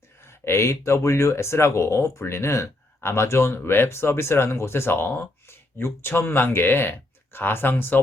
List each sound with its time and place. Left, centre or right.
0.3 s speech: left